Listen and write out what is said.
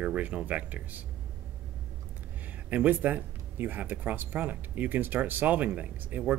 Original vectors. And with that, you have the cross product. You can start solving things. It works.